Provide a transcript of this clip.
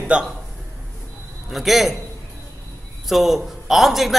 தான். Okay, so ஆப்ஜெக்ட்னா.